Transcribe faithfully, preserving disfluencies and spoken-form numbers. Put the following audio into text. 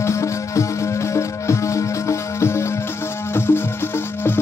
(no speech)